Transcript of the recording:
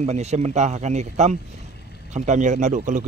Ban ïashim bynta ha kane ka kam, khamtam ïa naduh ka